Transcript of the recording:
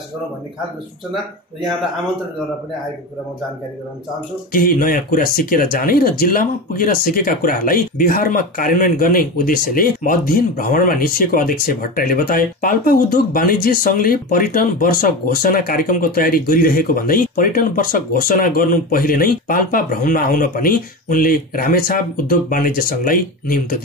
गरौँ भन्ने खालको सूचना र यहाँलाई आमन्त्रण गर्न पनि आएको कुरा म जानकारी गराउन चाहन्छु। केही नयाँ कुरा सिकेर जाने र जिल्लामा पुगेर सिकेका कुराहरूलाई व्यवहारमा कार्यान्वयन गर्ने उद्देश्यले अध्ययन भ्रमणमा निस्किएको अध्यक्ष भट्टराईले बताए। पाल्पा उद्योग वाणिज्य संघले पर्यटन वर्ष घोषणा कार्यक्रमको तयारी गरिरहेको भन्दै पर्यटन वर्ष घोषणा गर्नु पहिले नै पाल्पा भ्रमणमा आउन पनि उनले रामेछाप उद्योग वाणिज्य संघलाई निम्तो।